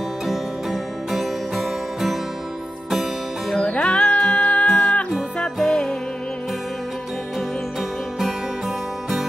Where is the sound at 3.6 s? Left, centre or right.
Left.